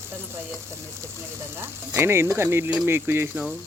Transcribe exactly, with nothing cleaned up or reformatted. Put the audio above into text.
ఖచ్చితంగా ట్రై చేస్తాను మీరు చెప్పిన విధంగా. అయినా ఎందుకు అన్ని ఇడ్లీలు మీ ఎక్కువ చేసినావు?